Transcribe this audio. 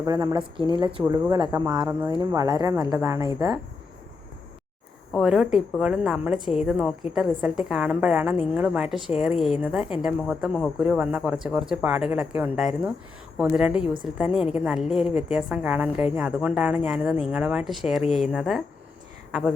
അതുപോലെ നമ്മുടെ സ്കിന്നിലെ ചുളിവുകളൊക്കെ മാറുന്നതിനും വളരെ നല്ലതാണ് ഇത്. ഓരോ ടിപ്പുകളും നമ്മൾ ചെയ്ത് നോക്കിയിട്ട് റിസൾട്ട് കാണുമ്പോഴാണ് നിങ്ങളുമായിട്ട് ഷെയർ ചെയ്യുന്നത്. എൻ്റെ മുഖത്ത് മുഖക്കുരു വന്ന കുറച്ച് കുറച്ച് പാടുകളൊക്കെ ഉണ്ടായിരുന്നു. ഒന്ന് രണ്ട് യൂസിൽ തന്നെ എനിക്ക് നല്ലൊരു വ്യത്യാസം കാണാൻ കഴിഞ്ഞു. അതുകൊണ്ടാണ് ഞാനിത് നിങ്ങളുമായിട്ട് ഷെയർ ചെയ്യുന്നത്. അപ്പോൾ.